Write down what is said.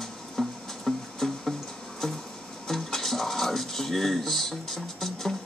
Oh, jeez.